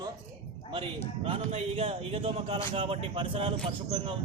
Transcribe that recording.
మరి రానున్న ఈగదోమ కాలం కాబట్టి పరిసరాలు పరిశుభ్రంగా.